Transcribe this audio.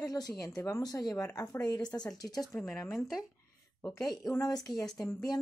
Es lo siguiente, vamos a llevar a freír estas salchichas primeramente, ¿ok? Una vez que ya estén bien